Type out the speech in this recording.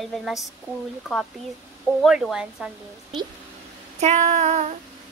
With my school copies, old ones on these. See? Ta-da!